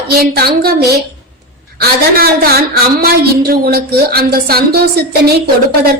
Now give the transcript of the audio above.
என் தங்கமே, அதனால்தான் அம்மா இன்று உனக்கு அந்த சந்தோஷத்தினை கொடுப்பதற்கு.